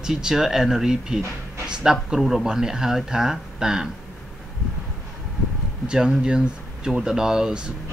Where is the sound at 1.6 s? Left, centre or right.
Centre.